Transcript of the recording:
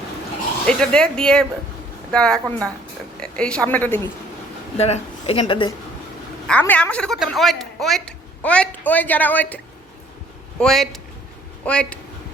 এটা দে, দিয়ে দাঁড়া, এখন না, এই সামনেটা দিবি, দাঁড়া, এখানটা দে। আমি আমার সাথে করতে হবে। Wait wait wait wait, যারা, wait wait wait.